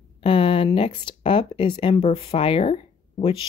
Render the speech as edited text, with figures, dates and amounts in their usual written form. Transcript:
Next up is Ember Fire, which